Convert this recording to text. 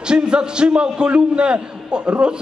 Czym zatrzymał kolumnę.